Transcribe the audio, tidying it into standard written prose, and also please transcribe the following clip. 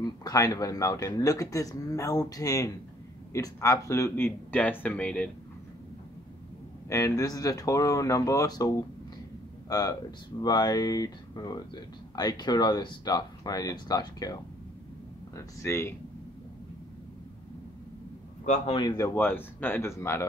Kind of a mountain. Look at this mountain. It's absolutely decimated. And this is the total number, so it's right, where was it? I killed all this stuff when I did slash kill. Let's see. I forgot how many there was. No, it doesn't matter.